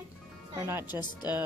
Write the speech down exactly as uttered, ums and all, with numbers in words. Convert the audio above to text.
They're not just uh,